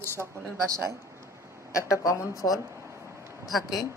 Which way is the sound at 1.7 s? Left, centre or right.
Left.